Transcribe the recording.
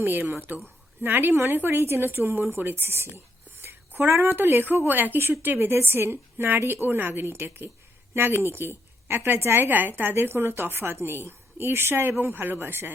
মেয়ের মতো। নারী মনে করেই যেন চুম্বন করেছে সে। খোড়ার মতো লেখকও একই সূত্রে বেঁধেছেন নারী ও নাগিনীকে। একটা জায়গায় তাদের কোনো তফাৎ নেই, ঈর্ষা এবং ভালোবাসায়।